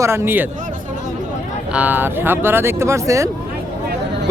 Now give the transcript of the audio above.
করার নিয়ত। আর আপনারা দেখতে পাচ্ছেন।